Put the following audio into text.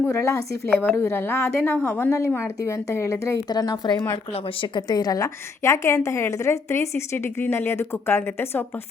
ಇರಲ್ಲ, ಹಸಿ ಫ್ಲೇವರು ಇರಲ್ಲ. ಅದೇ ನಾವು ಹವನಲ್ಲಿ ಮಾಡ್ತೀವಿ ಅಂತ ಹೇಳಿದರೆ ಈ ಥರ ನಾವು ಫ್ರೈ ಮಾಡ್ಕೊಳ್ಳೋ ಅವಶ್ಯಕತೆ ಇರಲ್ಲ. ಯಾಕೆ ಅಂತ ಹೇಳಿದ್ರೆ 360 ಡಿಗ್ರಿನಲ್ಲಿ ಅದು ಕುಕ್ ಆಗುತ್ತೆ. ಸೊ.